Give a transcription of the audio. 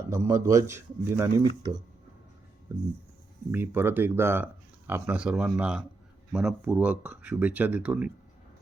धम्मध्वज दिनानिमित्त मी परत एकदा आपणा सर्वांना मनपूर्वक शुभेच्छा देतो.